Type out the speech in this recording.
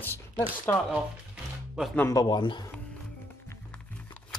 Let's start off with number one.